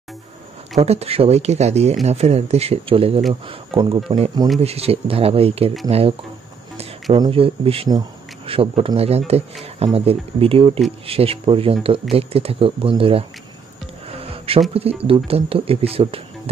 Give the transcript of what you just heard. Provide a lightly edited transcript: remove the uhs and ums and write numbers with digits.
হঠাৎ সবাইকে কাঁদিয়ে না ফেরার দেশে চলে গেল কোন গোপনে মন ভেসেছে ধারাবাহিকের নায়ক রণজয় বিষ্ণু। সব ঘটনা জানতে আমাদের ভিডিওটি শেষ পর্যন্ত দেখতে থাকো বন্ধুরা। সম্প্রতি দুর্দান্ত এপিসোড।